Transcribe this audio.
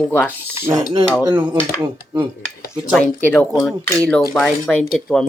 Bugas. Shout out. Ano, ketchup. 20 daw kuno kilo, 20, 21.